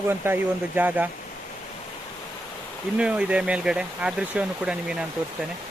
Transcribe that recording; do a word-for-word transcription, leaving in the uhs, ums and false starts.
ಹೋಗುವಂಥ ಈ ಒಂದು ಜಾಗ ಇನ್ನೂ ಇದೆ ಮೇಲ್ಗಡೆ. ಆ ದೃಶ್ಯವನ್ನು ಕೂಡ ನಿಮಗೆ ನಾನು ತೋರಿಸ್ತೇನೆ.